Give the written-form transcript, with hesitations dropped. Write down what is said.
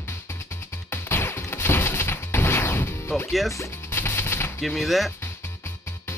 Fuck yes. Give me that.